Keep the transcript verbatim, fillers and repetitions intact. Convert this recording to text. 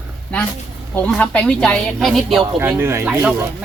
นะผมทำแปลงวิจัยแค่นิดเดียวผมยังหลายรอบเลย